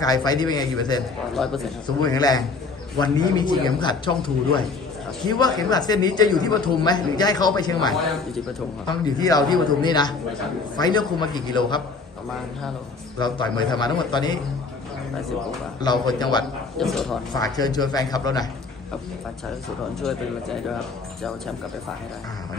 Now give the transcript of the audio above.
กายไฟต์นี้เป็นไงกี่เปอร์เซ็นต์ 100%ครับ สมบูรณ์แข็งแรง วันนี้มีชิงเข็มขัดช่องทูด้วย คิดว่าเข็มขัดเส้นนี้จะอยู่ที่ปทุมไหมหรือจะให้เขาไปเชียงใหม่ อยู่ที่ปทุมครับ ต้องอยู่ที่เราที่ปทุมนี่นะ ไฟต์เลือกคุมมากี่กิโลครับ ประมาณ5 โล เราต่อยมวยไทยมาทั้งหมดตอนนี้ 80กว่า เราคนจังหวัด ยโสธร ฝากเชิญชวนแฟนคลับเราหน่อย ครับฝากชาวยโสธรช่วยเป็นกำลังใจด้วยครับจะเอาแชมป์กลับไปฝากให้ได้ วัน